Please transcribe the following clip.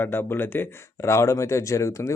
డబ్బులు అయితే రావడం అయితే జరుగుతుంది.